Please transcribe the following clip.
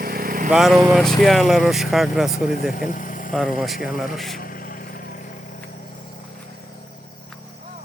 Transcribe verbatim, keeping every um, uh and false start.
বারো মাসি আনারস খাগড়াছড়ি দেখেন, বারো মাসি আনারস।